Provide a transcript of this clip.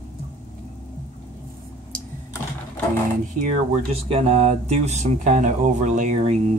And here we're just gonna do some kind of overlayering